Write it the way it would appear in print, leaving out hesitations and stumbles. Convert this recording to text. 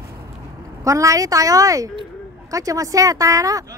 Còn lại đi Tài ơi. Có chừng mà xe ta đó.